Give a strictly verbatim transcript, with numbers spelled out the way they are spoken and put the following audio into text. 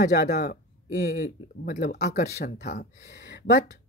ज़्यादा मतलब आकर्षण था। बट।